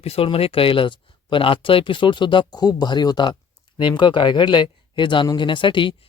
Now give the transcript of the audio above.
एपिसोडमध्ये कळेलच, पण आजचा एपिसोडसुद्धा खूप भारी होता. नेमकं काय घडलंय हे जाणून घेण्यासाठी.